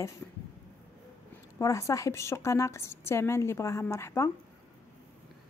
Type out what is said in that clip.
وراه صاحب الشقة ناقص في الثمن، اللي بغاها مرحبا.